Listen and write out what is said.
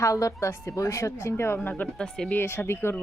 হাল ধরতাছে, ভবিষ্যৎ চিন্তা ভাবনা করতেছে, বিয়ে শাদী করবো।